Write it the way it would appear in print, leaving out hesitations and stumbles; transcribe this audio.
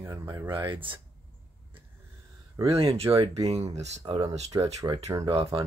On my rides. I really enjoyed being this out on the stretch where I turned off on.